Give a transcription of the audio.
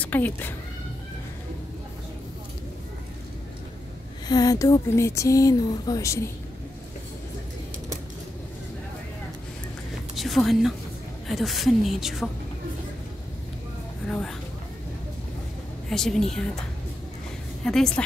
ثقيل. هادو ب224. شوفوا هنا هادو فنين، شوفوا روعة، عجبني هذا. هذا يصلح.